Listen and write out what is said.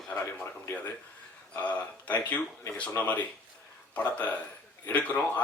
யாராலையும் மறக்க முடியாது. Thank you. நீங்கள் சொன்ன மாதிரி படத்தை எடுக்கிறோம்.